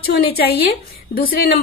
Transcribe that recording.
होने चाहिए। दूसरे नंबर।